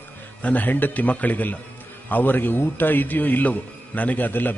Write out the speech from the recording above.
ನನ್ನ ಹೆಂಡತಿ ಮಕ್ಕಳಿಗೆಲ್ಲ. ಅವರಿಗೆ ಊಟ ಇದೆಯೋ ಇಲ್ಲವೋ ನನಗೆ ಅದೆಲ್ಲ.